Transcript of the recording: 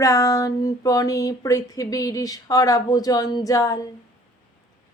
প্রাণপণে পৃথিবীর সরাব জঞ্জাল।